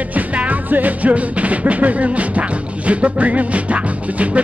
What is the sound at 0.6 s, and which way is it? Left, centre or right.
Music, right.